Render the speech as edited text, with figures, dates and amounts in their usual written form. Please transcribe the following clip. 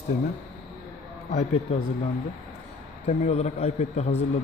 Sistemi iPad'de hazırlandı. Temel olarak iPad'de hazırladım.